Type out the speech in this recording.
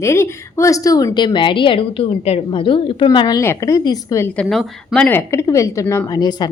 వస్తూ ఉంటే మ్యాడీ అడుగుతూ ఉంటాడు, మధు ఇప్పుడు మనల్ని ఎక్కడికి తీసుకువెళ్తున్నాం, మనం ఎక్కడికి వెళ్తున్నాం అనేసి.